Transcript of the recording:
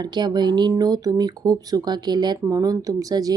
लाडक्या बहिणींनो, तुम्ही खूप चुका केल्यात म्हणून तुमचं जे.